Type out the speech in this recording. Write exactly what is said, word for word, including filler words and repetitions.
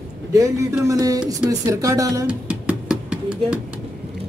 डेढ़ लीटर मैंने इसमें सिरका डाला है, ठीक है।